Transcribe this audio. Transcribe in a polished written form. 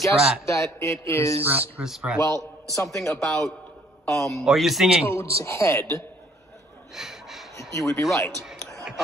Guess that it is Chris Pratt. Well, something about Are you singing? Toad's head, you would be right.